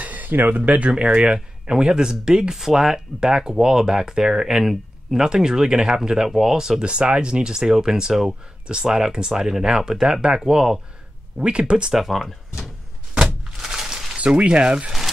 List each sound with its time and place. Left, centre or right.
0.0 s speech: right
11.9 s speech: centre
13.1 s a sound: centre
14.1 s speech: right